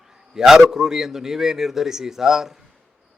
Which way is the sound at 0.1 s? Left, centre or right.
Centre.